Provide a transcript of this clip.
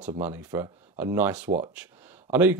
of money for a nice watch. I know you can